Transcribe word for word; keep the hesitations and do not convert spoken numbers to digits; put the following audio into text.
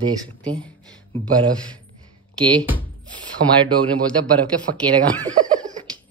देख सकते हैं बर्फ के, हमारे डोगरे बोलते हैं बर्फ के फक्के लगा।